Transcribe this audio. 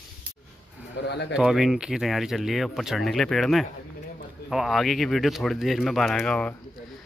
तो अब इनकी तैयारी चल रही है ऊपर चढ़ने के लिए पेड़ में। अब आगे की वीडियो थोड़ी देर में बनाएगा।